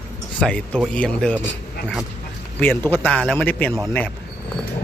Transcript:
ใส่ตัวเอียงเดิมนะครับ เปลี่ยนตุ๊กตาแล้วไม่ได้เปลี่ยนหมอนแหนบ